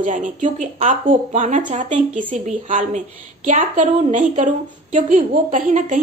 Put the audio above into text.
जाएंगे, क्योंकि आपको पाना चाहते हैं किसी भी हाल में। क्या करूं नहीं करूं, क्योंकि वो कहीं ना कहीं।